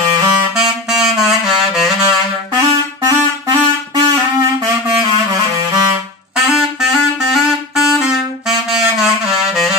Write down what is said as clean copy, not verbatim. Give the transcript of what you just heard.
(no speech)